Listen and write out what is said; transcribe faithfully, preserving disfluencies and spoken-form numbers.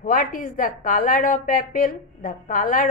What is the color of apple? The color.